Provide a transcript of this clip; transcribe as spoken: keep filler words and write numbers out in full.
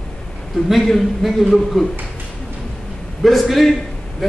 To make it, make it look good. Basically, the